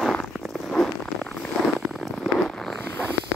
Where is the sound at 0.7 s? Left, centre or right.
Centre.